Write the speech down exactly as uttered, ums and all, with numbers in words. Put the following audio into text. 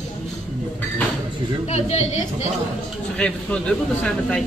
Ze geven het gewoon dubbel, dat zijn we een tijdje.